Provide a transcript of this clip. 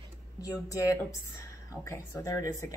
You did, oops. Okay, so there it is again.